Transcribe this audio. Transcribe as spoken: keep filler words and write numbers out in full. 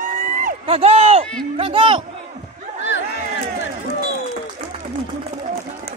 Kagok! Kagok!